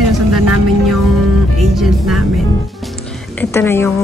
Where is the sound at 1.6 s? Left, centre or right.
Centre.